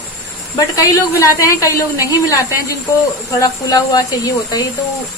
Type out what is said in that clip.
But कई लोग मिलाते हैं, कई लोग नहीं मिलाते हैं, जिनको थोड़ा फूला हुआ चाहिए होता है तो।